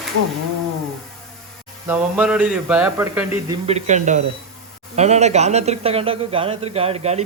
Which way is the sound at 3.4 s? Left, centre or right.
Centre.